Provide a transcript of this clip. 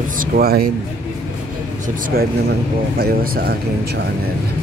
Subscribe. Subscribe naman po kayo sa aking channel.